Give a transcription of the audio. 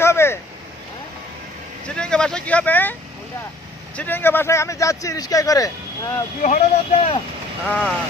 হবে চিটিঙ্গা বাসায় কি হবে? চিটিঙ্গা বাসায় আমি যাচ্ছি রিক্সায় করে। হ্যাঁ।